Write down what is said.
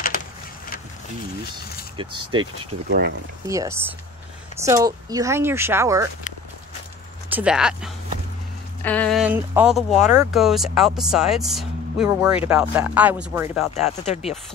These get staked to the ground. Yes. So you hang your shower to that, and all the water goes out the sides. We were worried about that. I was worried about that, that there'd be a